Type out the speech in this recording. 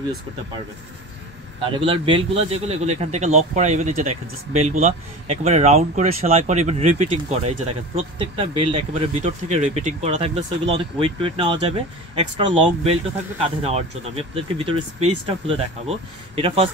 Use করতে পারবেন। আর এগুলার বেল্টগুলো যেগুলো, এগুলো এখান থেকে লক করা। ইভেন এই যে দেখেন, জাস্ট বেল্টগুলো একেবারে রাউন্ড করে সেলাই করে, ইভেন রিপিটিং করে। এই যে দেখেন, প্রত্যেকটা বেল্ট একেবারে ভিতর থেকে রিপিটিং করা থাকবে। সো এগুলো অনেক ওয়েট টোয়েট নেওয়া যাবে, এক্সট্রা লং বেল্টও থাকবে কাঁধে নেওয়ার জন্য। আমি আপনাদেরকে ভিতরে স্পেসটা খুলে দেখাবো। এটা ফার্স্ট।